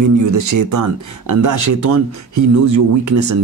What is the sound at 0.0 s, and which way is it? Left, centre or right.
Speech, right.